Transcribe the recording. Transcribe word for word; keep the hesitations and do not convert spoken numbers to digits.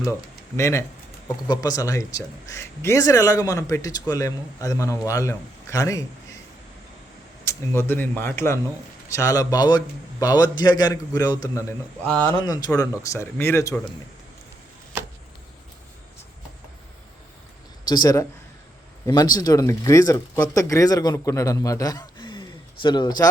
నేనే ఒక గొప్ప సలహా ఇచ్చాను. గీజర్ ఎలాగో మనం పెట్టించుకోలేము, అది మనం వాడలేము. కానీ ఇంకొద్దు, నేను మాట్లాడను, చాలా భావ భావోద్వేగానికి గురవుతున్నా నేను. ఆ ఆనందం చూడండి ఒకసారి, మీరే చూడండి. చూసారా ఈ మనిషిని చూడండి, గ్రీజర్, కొత్త గ్రీజర్ కొనుక్కున్నాడు అనమాట. అసలు చాలా.